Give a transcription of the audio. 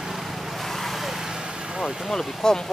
Oh, itu mah lebih kompor.